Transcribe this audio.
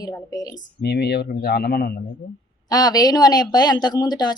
వాళ్ళ పేరెంట్స్. మేము ఎవరి మీద అనుమానం ఉందా మీకు? వేణు అనే అబ్బాయి అంతకుముందు టార్చర్.